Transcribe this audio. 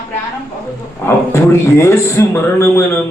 ప్రాణం బహు దుఃఖం. అప్పుడు యేసు మరణమైన.